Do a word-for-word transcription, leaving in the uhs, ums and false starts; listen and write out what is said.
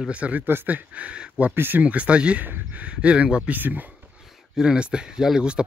El becerrito este, guapísimo que está allí. Miren, guapísimo. Miren este, ya le gusta.